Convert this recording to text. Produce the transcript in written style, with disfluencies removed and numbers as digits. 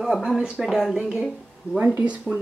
तो अब हम इसमें डाल देंगे 1 टीस्पून।